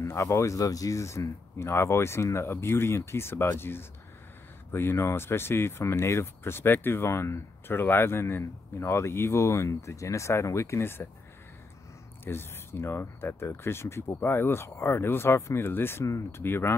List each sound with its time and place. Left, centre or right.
0.0 s speech: left
12.3 s speech: left